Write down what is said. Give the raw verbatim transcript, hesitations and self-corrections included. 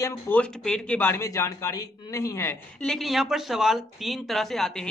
Post paid के बारे में जानकारी नहीं है। लेकिन यहाँ पर सवाल तीन तरह से आते हैं।